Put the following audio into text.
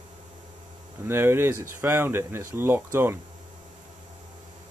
And there it is, it's found it and it's locked on.